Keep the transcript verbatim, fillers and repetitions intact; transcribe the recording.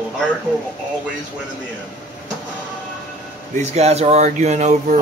Hardcore will always win in the end. These guys are arguing over.